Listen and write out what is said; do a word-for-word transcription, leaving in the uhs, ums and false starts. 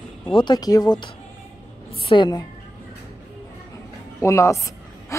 Вот такие вот цены у нас.